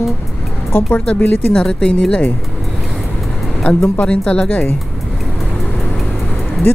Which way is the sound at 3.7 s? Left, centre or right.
Left.